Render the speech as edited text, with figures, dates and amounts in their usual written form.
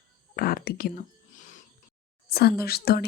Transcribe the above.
പ്രാർത്ഥിക്കുന്നു. സന്തോഷത്തോടെ.